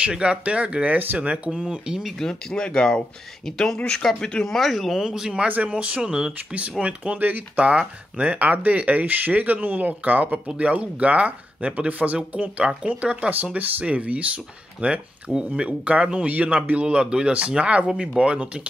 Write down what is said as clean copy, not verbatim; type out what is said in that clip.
Chegar até a Grécia, né, como imigrante legal. Então, um dos capítulos mais longos e mais emocionantes, principalmente quando ele tá, né, chega no local para poder alugar, né, poder fazer a contratação desse serviço, né? O cara não ia na bilula doida assim, ah, vou me embora, não, tem que